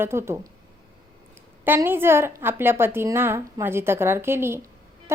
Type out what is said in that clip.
होतो. त्यांनी जर आपल्या पतींना माझी तक्रार केली.